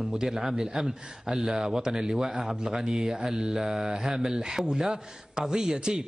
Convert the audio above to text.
المدير العام للأمن الوطني اللواء عبد الغني الهامل حول قضية.